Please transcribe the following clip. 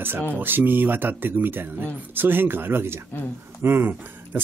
さ、こう染み渡っていくみたいなね、そういう変化があるわけじゃん。うん。